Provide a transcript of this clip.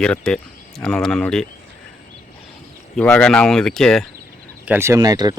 ಇರುತ್ತೆ ಅನ್ನೋದನ್ನು ನೋಡಿ. ಇವಾಗ ನಾವು ಇದಕ್ಕೆ ಕ್ಯಾಲ್ಸಿಯಂ ನೈಟ್ರೇಟು.